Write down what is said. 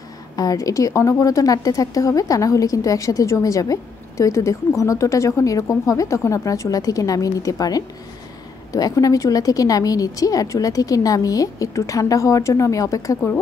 আর এটি অনবরত নাড়তে থাকতে হবে, তা না হলে কিন্তু একসাথে জমে যাবে। তো এই তো দেখুন, ঘনত্বটা যখন এরকম হবে তখন আপনারা চুলা থেকে নামিয়ে নিতে পারেন। তো এখন আমি চুলা থেকে নামিয়ে নিচ্ছি। আর চুলা থেকে নামিয়ে একটু ঠান্ডা হওয়ার জন্য আমি অপেক্ষা করব।